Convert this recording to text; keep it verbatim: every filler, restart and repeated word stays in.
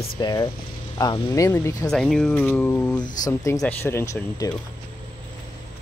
Despair, um, mainly because I knew some things I should and shouldn't do.